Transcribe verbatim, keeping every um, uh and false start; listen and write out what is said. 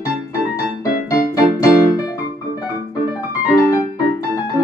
(no speech)